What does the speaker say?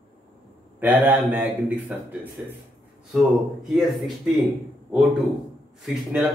Paramagnetic substances. So here 16 O2, 16.